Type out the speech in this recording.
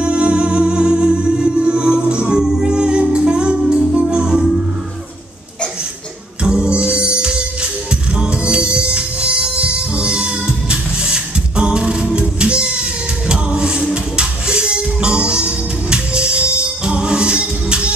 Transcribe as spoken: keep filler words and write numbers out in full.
Cry, cry, cry.